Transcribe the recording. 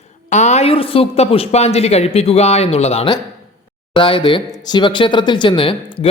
ആയുർ സൂക്ത പുഷ്പാഞ്ജലി കഴിപ്പിക്കുക എന്നുള്ളതാണ്. അതായത് ശിവക്ഷേത്രത്തിൽ ചെന്ന്